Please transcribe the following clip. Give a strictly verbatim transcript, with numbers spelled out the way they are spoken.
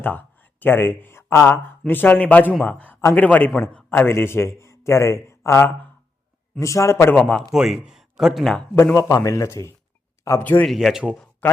હતા. ત્યારે આ નિશાળની બાજુમાં આંગણવાડી પણ આવેલી છે. ત્યારે આ નિશાળ પડવામાં કોઈ ઘટના બનવા પામેલ નથી. આપ જોઈ રહ્યા છો.